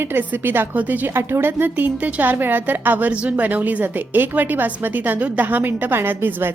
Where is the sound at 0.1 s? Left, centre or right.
Right.